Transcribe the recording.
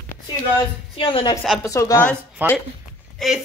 See you guys. See you on the next episode, guys. Oh, fine. It's.